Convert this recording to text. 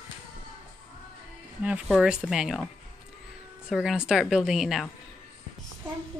And of course the manual. So we're going to start building it now.